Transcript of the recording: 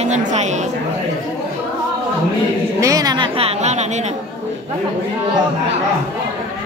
ເງິນໃສ່ເດ້ ນັ້ນນະ ຂ້າງລາວນະ ນີ້ນະ.